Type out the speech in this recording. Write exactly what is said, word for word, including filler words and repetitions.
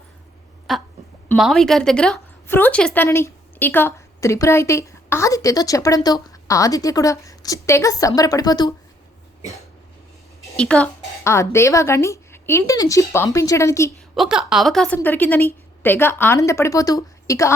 మావయ్య గారి దగ్గర ప్రూవ్ చేస్తానని ఇక త్రిపుర అయితే ఆదిత్యతో చెప్పడంతో ఆదిత్య కూడా తెగ సంబరపడిపోతూ ఇక ఆ దేవాగాడిని ఇంటి నుంచి పంపించడానికి ఒక అవకాశం దొరికిందని తెగ ఆనందపడిపోతూ ఇక.